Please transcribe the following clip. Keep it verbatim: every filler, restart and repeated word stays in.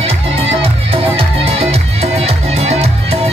(no speech)